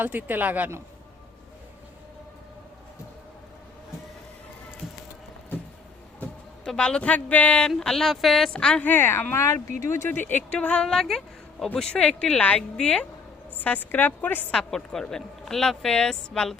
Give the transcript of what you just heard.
বালতিতে লাগানো। তো ভালো থাকবেন, আল্লাহ হাফেজ। আর হ্যাঁ, আমার ভিডিও যদি একটু ভালো লাগে অবশ্যই একটি লাইক দিয়ে সাবস্ক্রাইব করে সাপোর্ট করবেন। আল্লাহ হাফেজ, ভালো।